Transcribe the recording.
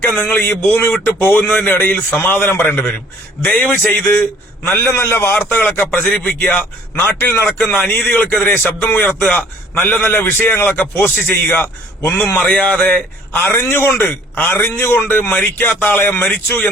നിങ്ങൾ ഈ ഭൂമി വിട്ട് പോകുന്നതിന്റെ ഇടയിൽ സമാധാനം പറയേണ്ടി വരും. ദയവ് ചെയ്ത് നല്ല നല്ല വാർത്തകളൊക്കെ പ്രചരിപ്പിക്കുക, നാട്ടിൽ നടക്കുന്ന അനീതികൾക്കെതിരെ ശബ്ദമുയർത്തുക, നല്ല നല്ല വിഷയങ്ങളൊക്കെ പോസ്റ്റ് ചെയ്യുക. ഒന്നും അറിയാതെ അറിഞ്ഞുകൊണ്ട് മരിക്കാത്ത ആളെ മരിച്ചു.